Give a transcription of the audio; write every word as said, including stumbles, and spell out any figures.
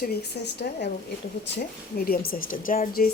Big সাইজটা এবং এটা হচ্ছে মিডিয়াম সাইজটা। যার যে।